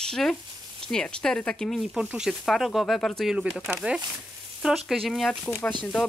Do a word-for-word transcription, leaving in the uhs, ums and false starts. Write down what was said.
Trzy, nie, cztery takie mini ponczusie twarogowe, bardzo je lubię do kawy. Troszkę ziemniaczków właśnie do